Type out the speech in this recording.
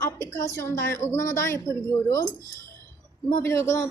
Aplikasyondan, uygulamadan yapabiliyorum. Mobil uygulama.